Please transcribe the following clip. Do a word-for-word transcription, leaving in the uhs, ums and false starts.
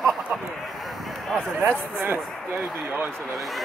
Oh, so that's the story. Go B I so they don't get.